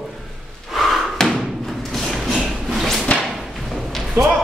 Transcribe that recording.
Så.